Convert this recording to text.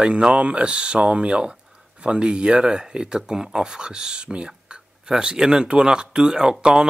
Sy naam is Samuel, van die Here het ek hom afgesmeek. Vers 21, toe Elkana